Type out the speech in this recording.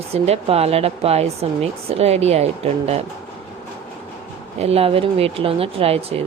പാലട പായസം mix ready ആയിട്ടുണ്ട്. എല്ലാവരും വീട്ടിലൊന്ന് ട്രൈ ചെയ്ത്.